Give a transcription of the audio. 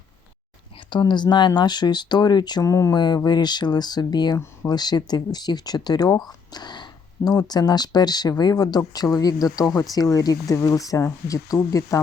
Хто не знає нашу історію, чому ми вирішили собі лишити усіх чотирьох. Ну, це наш перший виводок. Чоловік до того цілий рік дивився в Ютубі там.